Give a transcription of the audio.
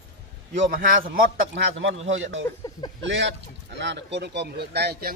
យកមហាសមុទ្រទឹកមហាសមុទ្រមកធ្វើជាដូលាតអាណាតគុណក៏មិនរួចដែរអញ្ចឹង។